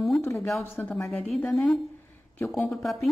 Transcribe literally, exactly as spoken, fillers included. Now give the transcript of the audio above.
Muito legal de Santa Margarida, né? Que eu compro pra